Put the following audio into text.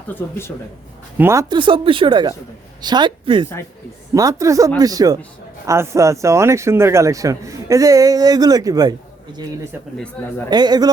2400 টাকা। মাত্র 2400 টাকা, 60 পিস। 60 পিস। মাত্র 2400। আচ্ছা, অনেক সুন্দর কালেকশন। এই যে এগুলো কি ভাই? এই যে এগুলো হচ্ছে আপনার লেস প্লাজো। এগুলো।